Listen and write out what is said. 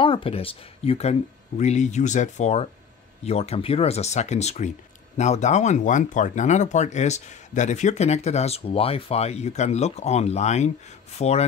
Sharp it is. You can really use it for your computer as a second screen. Now that one part. Another part is that if you're connected as Wi-Fi, you can look online for